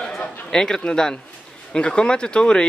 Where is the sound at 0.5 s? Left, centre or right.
Centre.